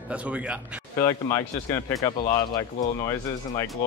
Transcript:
That's what we got. I feel like the mic's just gonna pick up a lot of like little noises and like little